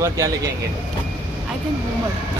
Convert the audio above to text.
बार क्या लेके आएंगे? I think Homer.